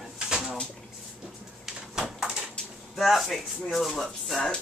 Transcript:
So that makes me a little upset.